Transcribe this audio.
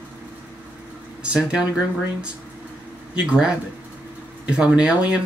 Sent down to Grimm Greens, you grab it. If I'm an alien,